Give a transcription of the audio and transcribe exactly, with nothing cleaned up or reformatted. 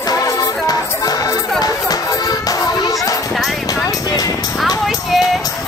Ahojte!